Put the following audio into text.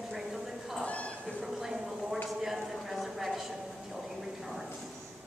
Drink of the cup, we proclaim the Lord's death and resurrection until he returns.